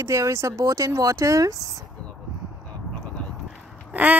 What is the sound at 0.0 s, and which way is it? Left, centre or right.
Speech, right.